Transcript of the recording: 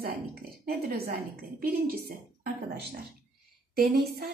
Özellikleri. Nedir özellikleri? Birincisi arkadaşlar, deneysel